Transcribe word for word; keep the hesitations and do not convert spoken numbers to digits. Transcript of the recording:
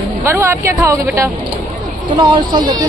वरु आप क्या खाओगे बेटा? चलो और चल देते।